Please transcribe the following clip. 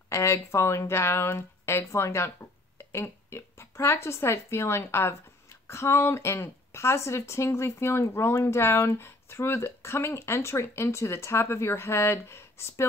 Egg falling down, egg falling down. And practice that feeling of calm and positive tingly feeling rolling down through the, coming, entering into the top of your head, spilling.